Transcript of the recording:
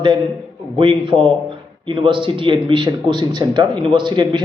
Than going for university admission coaching center. University admission.